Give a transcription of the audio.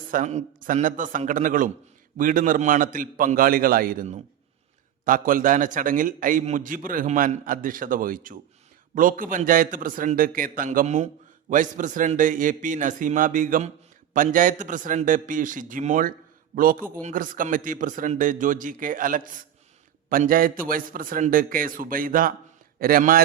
സന്നദ്ധ സംഘടനകളും വീട് നിർമ്മാണത്തിൽ പങ്കാളികളായിരുന്നു. താക്കോൽദാന ചടങ്ങിൽ I Mujeeb Rahman അധ്യക്ഷത വഹിച്ചു. Block panchayat president K Thankammu, vice president A P Naseema Begum, panchayat president P Shijimol, block Congress committee president Joji K Alex, panchayat vice president K Subaida, Rama.